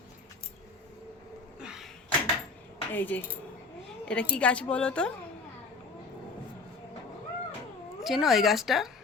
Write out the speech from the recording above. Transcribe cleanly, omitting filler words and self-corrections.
এই যে এটা কি গাছ বলো তো? চেনো এই গাছটা?